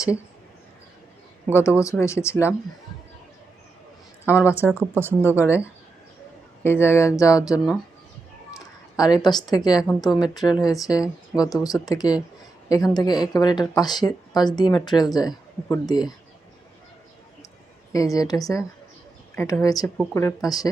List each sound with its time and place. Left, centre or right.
1.5 s speech: centre
4.3 s speech: centre
4.5 s speech: centre
5.5 s speech: centre
17.9 s speech: centre